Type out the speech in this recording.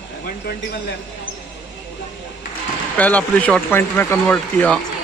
121 left. पहला free shot point में convert किया।